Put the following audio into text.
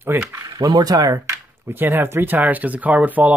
Okay, one more tire. We can't have three tires because the car would fall